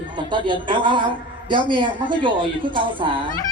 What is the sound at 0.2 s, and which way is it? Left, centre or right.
A man's voice, right.